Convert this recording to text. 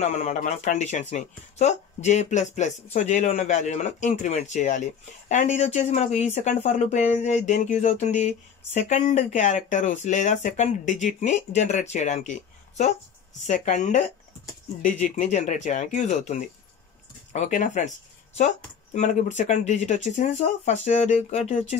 అనమాట మనం కండిషన్స్ని. So J plus plus, so జేలో ఉన్న వాల్యూని మనం ఇంక్రిమెంట్ చేయాలి. అండ్ ఇది వచ్చేసి మనకు ఈ second for loop అనేది దేనికి యూజ్ అవుతుంది? సెకండ్ క్యారెక్టర్ లేదా సెకండ్ డిజిట్ని జనరేట్ చేయడానికి. సో సెకండ్ డిజిట్ని జనరేట్ చేయడానికి యూజ్ అవుతుంది. ఓకేనా ఫ్రెండ్స్? సో మనకి ఇప్పుడు సెకండ్ డిజిట్ వచ్చేసింది. సో ఫస్ట్ వచ్చేసి.